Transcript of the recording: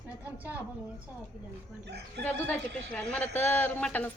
नाही, थांब, चहा बनवून चहा पिल्या. जा दुधाची पिशवी आण. मला तर मटणच.